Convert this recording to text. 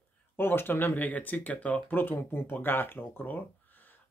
Olvastam nemrég egy cikket a protonpumpa gátlókról.